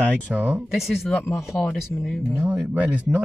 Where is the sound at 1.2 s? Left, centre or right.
Left.